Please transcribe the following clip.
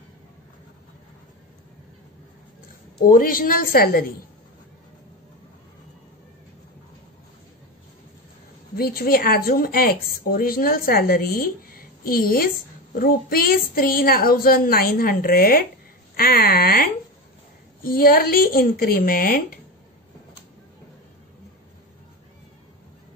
Original salary, which we assume X, original salary is rupees 3,900 and yearly increment.